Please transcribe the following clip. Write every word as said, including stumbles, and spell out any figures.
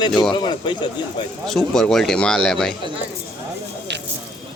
જુઓ, super quality માલ હે ભાઈ.